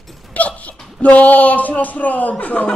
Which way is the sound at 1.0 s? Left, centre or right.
Left.